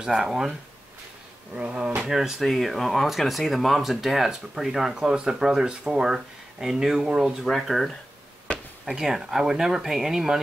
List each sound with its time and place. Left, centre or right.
0.0 s speech: centre
1.5 s speech: right
2.0 s speech: centre
2.4 s speech: centre
8.5 s a sound: left
8.8 s speech: centre